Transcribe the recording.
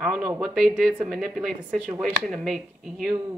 I don't know what they did to manipulate the situation to make you